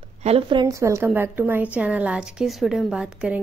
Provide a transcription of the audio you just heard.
Hello friends, welcome back to my channel. आज की इस वीडियो में बात करेंगे।